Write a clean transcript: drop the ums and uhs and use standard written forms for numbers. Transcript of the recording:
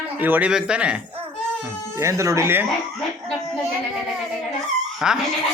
ಈಗ ಹೊಡಿಬೇಕು ತಾನೆ? ಹ್ಞೂ, ಏನಂತ ಹೊಡಿಲಿ? ಹಾಂ.